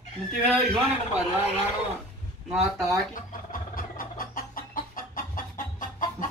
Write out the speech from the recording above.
Não tiver o João, né, compadre? Lá no ataque.